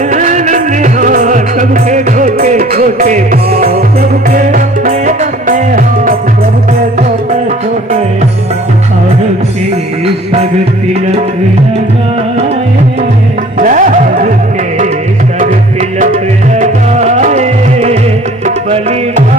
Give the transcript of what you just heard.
नन्हे हाथ, प्रभु के छोटे छोटे पाँव, प्रभु के नन्हे नन्हे हाथ, प्रभु के छोटे छोटे। और केसर तिलक लगाए, और केसर तिलक लगाए, बलि।